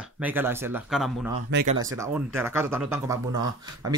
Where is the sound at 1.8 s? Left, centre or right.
Centre.